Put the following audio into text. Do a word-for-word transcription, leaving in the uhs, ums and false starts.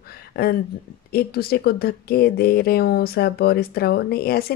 एक दूसरे को धक्के दे रहे हों सब और इस तरह हो, नहीं, ऐसे।